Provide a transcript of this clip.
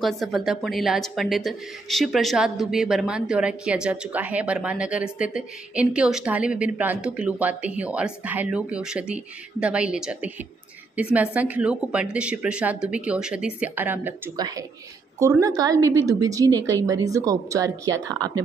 का सफलतापूर्ण इलाज पंडित शिव प्रसाद दुबे बरमान द्वारा किया जा चुका है। बरमान नगर स्थित इनके औषधालय में विभिन्न प्रांतों के लोग आते हैं और असहाय लोगों की औषधि दवाई ले जाते हैं, जिसमें असंख्य लोगों को पंडित शिव प्रसाद दुबे की औषधि से आराम लग चुका है। कोरोना काल में भी दुबे जी ने कई मरीजों का उपचार किया था। आपने।